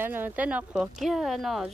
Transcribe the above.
Nó tới nó khổ kia nó.